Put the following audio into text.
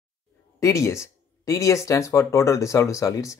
TDS. TDS stands for total dissolved solids.